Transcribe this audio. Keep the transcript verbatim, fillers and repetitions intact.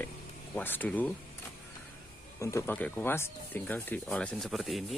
Kuas dulu. Untuk pakai kuas tinggal diolesin seperti ini.